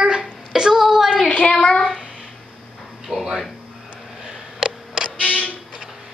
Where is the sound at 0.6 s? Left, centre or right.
Centre.